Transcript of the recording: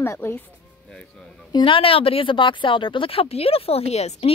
At least. Yeah, he's not an elm. He's not an elm, but he is a box elder. But look how beautiful he is. And